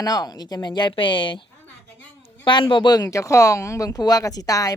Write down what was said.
น้องอีกจะแม่นยายแปร ปานบ่เบิ่งเจ้าของเบิ่งผัวก็สิตาย